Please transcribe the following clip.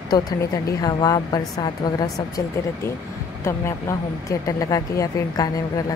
तो ठंडी ठंडी हवा, बरसात वगैरह सब चलते रहती, तब मैं अपना होम थिएटर लगा के या फिर गाने वगैरह।